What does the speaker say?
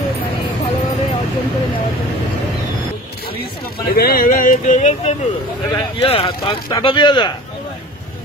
মানে ভালোভাবে অর্জন করে নেওয়ার জন্য চেষ্টা। টাটা দিয়ে যা।